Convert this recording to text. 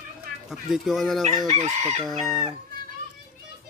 Update ko na lang kayo guys pagka.